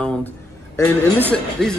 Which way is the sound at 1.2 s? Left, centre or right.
Centre.